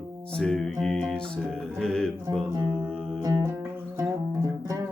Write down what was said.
Sevgi ise hep kalır.